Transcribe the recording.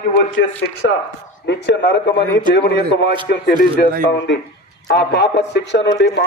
వచ్చే శిక్ష నిత్య నరకమని దేవుని యొక్క వాక్యం తెలియజేస్తా ఉంది. ఆ పాప శిక్ష నుండి.